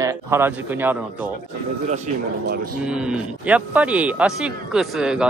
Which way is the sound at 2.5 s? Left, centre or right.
Right.